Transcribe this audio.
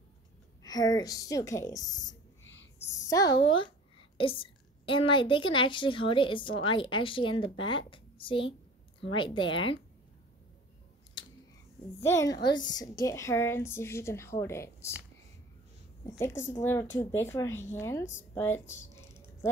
her suitcase. So it's, and like they can actually hold it. It's like actually in the back. See, right there. Then let's get her and see if she can hold it. I think it's a little too big for her hands, but